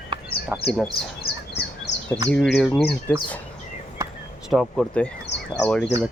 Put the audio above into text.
टाकीनच. तर ही व्हिडिओ मी इथेच स्टॉप करतो आहे. आवडली तर.